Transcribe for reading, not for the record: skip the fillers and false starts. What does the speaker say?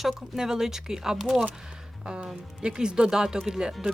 Невеличкий, або якийсь додаток до.